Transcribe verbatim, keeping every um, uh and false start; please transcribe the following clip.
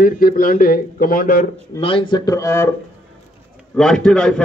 K Palande, Commander nine Sector R, Rashtriya Rifle.